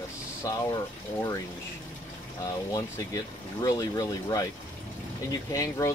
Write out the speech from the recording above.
A sour orange once they get really, really ripe. And you can grow